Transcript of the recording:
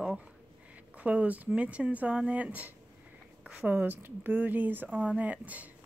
Closed mittens on it, closed booties on it.